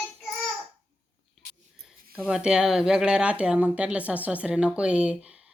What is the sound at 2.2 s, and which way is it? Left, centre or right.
Speech, centre.